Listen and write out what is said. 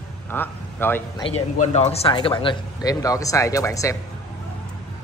Đó, rồi nãy giờ em quên đo cái size các bạn ơi, để em đo cái size cho bạn xem.